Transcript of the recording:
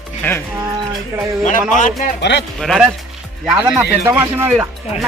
ఇక్కడ మన భరత్ యాదన్న పెద్ద మనిషి ఉన్నాడు ఈడ.